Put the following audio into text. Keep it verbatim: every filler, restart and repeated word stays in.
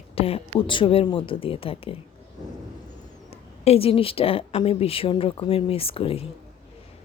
একটা উৎসবের মধ্য দিয়ে থাকে। এই জিনিসটা আমি ভীষণ রকমের মিস করি।